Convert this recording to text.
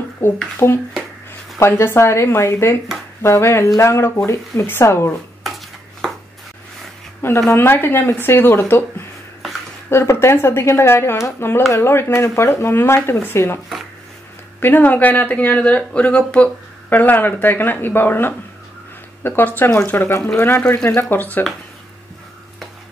ഉപ്പും പഞ്ചസാരയും മൈദയും റവയും എല്ലാം കൂടെ കൂടി മിക്സ് ആവുള്ളൂ. നന്നായിട്ട് ഞാൻ മിക്സ് ചെയ്ത് കൊടുത്തു. ഇതൊരു പ്രത്യേകം ശ്രദ്ധിക്കേണ്ട കാര്യമാണ്, നമ്മൾ വെള്ളം ഒഴിക്കുന്നതിന് ഇപ്പോൾ നന്നായിട്ട് മിക്സ് ചെയ്യണം. പിന്നെ നമുക്കതിനകത്തേക്ക് ഞാനിത് ഒരു കപ്പ് വെള്ളമാണ് എടുത്തേക്കണേ ഈ ബൗളിന്. ഇത് കുറച്ചങ്ങ് ഒഴിച്ചു കൊടുക്കാം, മുഴുവനായിട്ട് ഒഴിക്കണില്ല, കുറച്ച്.